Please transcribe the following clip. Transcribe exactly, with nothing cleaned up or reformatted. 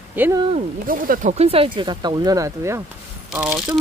얘는 이거보다 더 큰 사이즈를 갖다 올려놔도요. 어, 좀.